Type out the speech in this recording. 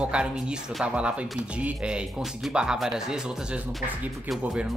Convocaram o ministro, eu tava lá pra impedir e consegui barrar várias vezes, outras vezes não consegui porque o governo não